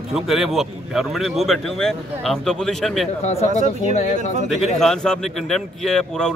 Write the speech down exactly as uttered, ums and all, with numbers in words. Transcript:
क्यों करें? वो गवर्नमेंट में वो बैठे हुए हैं, हम तो अपोजिशन में हैं। खान साहब का तो फोन आया, खान साहब। देखिए जी, खान साहब ने कंडेम किया है पूरा।